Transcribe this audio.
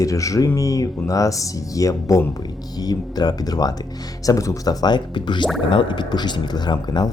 Режимі у нас є бомби, які треба підірвати. Саме тому постав лайк, підпишись на канал і підпишись на мій телеграм-канал.